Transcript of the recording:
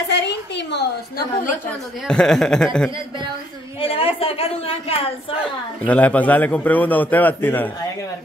Ser íntimos, no públicos. Y le va a sacar un gran calzón. No, la vez pasada le compré uno a usted, Batina.